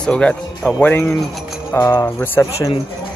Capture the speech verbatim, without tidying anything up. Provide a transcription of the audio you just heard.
So we got a wedding uh, reception.